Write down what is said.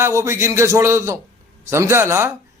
वो भी गिन के छोड़ देता हूँ, समझा ना।